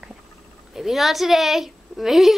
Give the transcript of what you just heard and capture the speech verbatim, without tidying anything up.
Maybe not today. Maybe